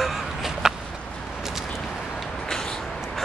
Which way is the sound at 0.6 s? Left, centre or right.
Centre.